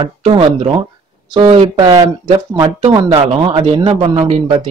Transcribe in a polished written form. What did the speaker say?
மட்டும் வந்துடும். ஸோ இப்போ எஃப் மட்டும் வந்தாலும் அது என்ன பண்ணும் அப்படின்னு பார்த்தீங்கன்னா.